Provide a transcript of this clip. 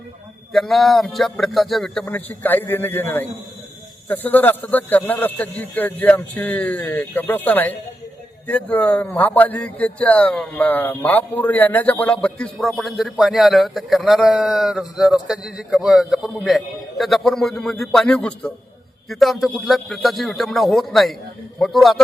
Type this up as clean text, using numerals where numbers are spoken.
त्यांना आमच्या प्रेताच्या विटंबनेशी काही देणं घेणं नाही. तसं जर रस्त्याचा करणार रस्त्याची जी आमची कब्रस्तान आहे ते महापालिकेच्या महापूर येण्याच्या पहिला 32 पुरापर्यंत जरी पाणी आलं तर करणारा रस्त्याची जी दफनभूमी आहे त्या दफनभूमीमध्ये पाणी घुसतं. तिथं आमच्या कुठल्या प्रेताची विटंबना होत नाही. मग तो आता.